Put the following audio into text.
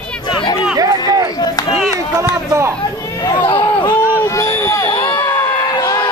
Gyerekek! Miénk a labda!